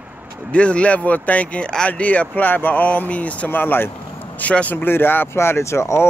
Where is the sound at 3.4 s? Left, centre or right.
Left.